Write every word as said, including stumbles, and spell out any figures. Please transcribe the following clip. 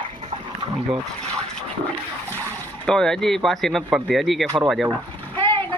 જો. તો હજી પાછી નથી પડતી, હજી કે ફરવા જવું.